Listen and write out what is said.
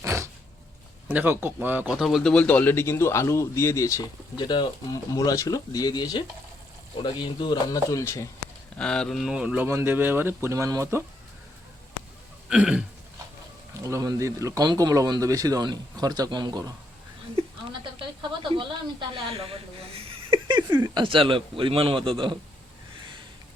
দেখো, কথা বলতে বলতে অলরেডি কিন্তু আলু দিয়ে দিয়েছে, যেটা মূলা ছিল দিয়ে দিয়েছে, ওটা কিন্তু রান্না চলছে। আর লবণ দেবে এবারে পরিমাণ মতো। লবণ দিয়ে দিল, কম কম লবণ তো বেশি দাওনি, খরচা কম করো। আমরা তরকারি খাবো তো বলো, আমি তাহলে আর লবণ দেবো না। আচ্ছা, পরিমাণ মতো দাও।